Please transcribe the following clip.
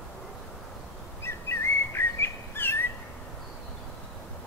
(no speech)